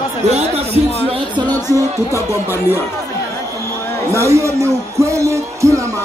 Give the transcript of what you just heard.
The other seats, Your Excellency, tutagombania, na hiyo ni ukweli kila mahali.